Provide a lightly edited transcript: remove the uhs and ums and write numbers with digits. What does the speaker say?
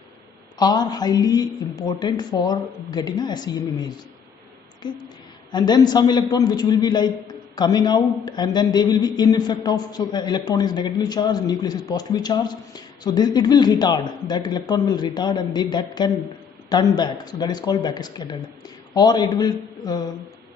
are highly important for getting a SEM image. Okay, and then some electron which will be like coming out, and then they will be in effect of, so electron is negatively charged, nucleus is positively charged, so this it will retard, that electron will retard, and that can turn back, so that is called backscattered. Or it will